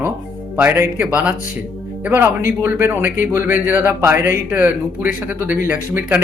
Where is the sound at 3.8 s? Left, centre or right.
Right.